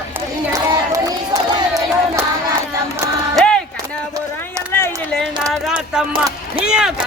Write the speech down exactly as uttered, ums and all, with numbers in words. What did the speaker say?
ஏய், கண்ணபுரம் எல்லையிலே நாகாத்தம்மா, நீயா.